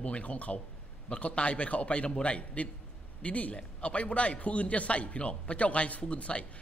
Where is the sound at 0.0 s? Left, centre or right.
Left.